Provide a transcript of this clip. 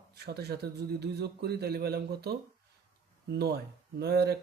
সাথে সাথে যদি 2 যোগ করি তাহলে পেলাম কত? 9। 9 আর 1।